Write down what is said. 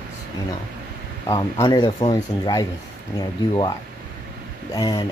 You know, under the influence and driving, you know, DUI. And